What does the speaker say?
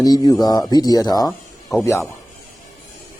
နည်းပြုကအဘိဓိယထာကောက်ပြပါ။